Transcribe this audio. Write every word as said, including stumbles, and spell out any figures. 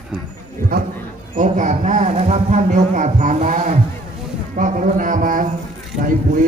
ครับโอกาสหน้านะครับท่านมีโอกาสผ่านมา ก็กรุณามาใส่ปุ๋ย